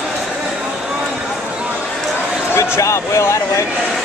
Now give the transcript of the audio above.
Good job, Will. That away.